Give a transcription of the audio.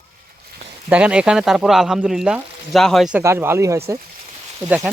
দেখেন এখানে তারপর আলহামদুলিল্লাহ যা হয়েছে গাছ ভালোই হয়েছে। দেখেন।